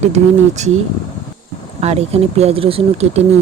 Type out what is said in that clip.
ধুয়ে নিয়েছি। আর এখানে পেঁয়াজ রসুনও কেটে নিয়েছি।